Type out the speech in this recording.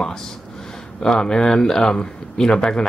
Loss. And then, you know, back then.